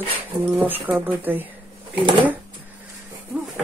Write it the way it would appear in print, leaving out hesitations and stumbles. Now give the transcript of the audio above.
Немножко об этой пиле. Ну,